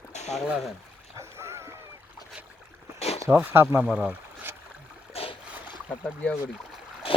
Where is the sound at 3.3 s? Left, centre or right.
Right.